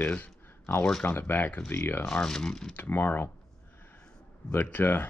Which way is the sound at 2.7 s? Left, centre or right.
Left.